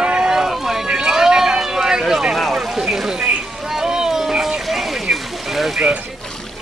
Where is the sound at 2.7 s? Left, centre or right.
Centre.